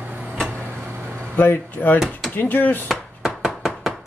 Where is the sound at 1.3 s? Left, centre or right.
Left.